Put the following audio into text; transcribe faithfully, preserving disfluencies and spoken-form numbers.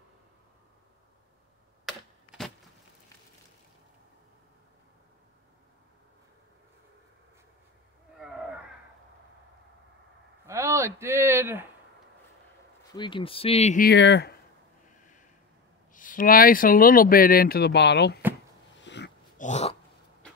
Well, it did, as we can see here, slice a little bit into the bottle.